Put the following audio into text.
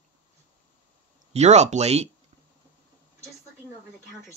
You're up late. Just looking over the counter.